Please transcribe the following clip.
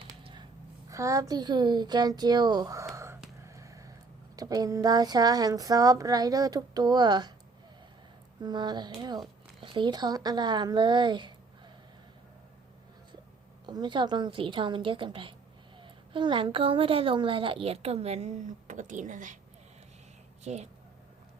ครับนี่คือแกนจิล จะเป็นราชาแห่งซอฟไรเดอร์ทุกตัว มาแล้ว สีทองอร่ามเลย ผมไม่ชอบตรงสีทองมันเยอะเกินไป ข้างหลังก็ไม่ได้ลงรายละเอียดก็เหมือนปกตินั่นแหละโอเค